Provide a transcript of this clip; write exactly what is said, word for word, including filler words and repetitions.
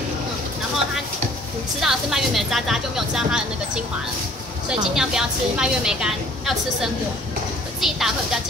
嗯，然后它你吃到的是蔓越莓的渣渣，就没有吃到它的那个精华了，所以尽量不要吃蔓越莓干，要吃生果，自己打会比较。